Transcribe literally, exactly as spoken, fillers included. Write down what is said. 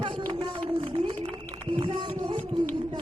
Kadın yalnız değil, bizler de hep birlikte.